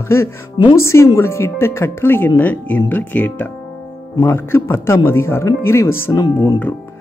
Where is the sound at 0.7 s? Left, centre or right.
Left; by 3.5 s centre.